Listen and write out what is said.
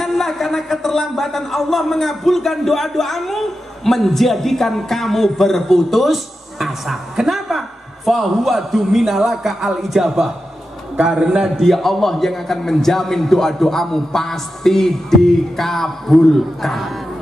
Janganlah karena keterlambatan Allah mengabulkan doa-doamu menjadikan kamu berputus asa. Kenapa? Fahuwa duminalaka al-ijabah. Karena dia Allah yang akan menjamin doa-doamu pasti dikabulkan.